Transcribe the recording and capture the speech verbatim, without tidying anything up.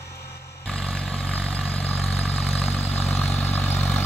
(no speech)